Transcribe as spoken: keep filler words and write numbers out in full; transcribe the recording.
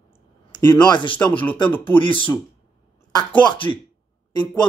E nós estamos lutando por isso. Acorde enquanto